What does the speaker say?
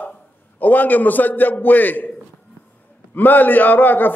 Owange musajja gwe, mali araka.